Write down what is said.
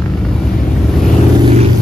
(no speech)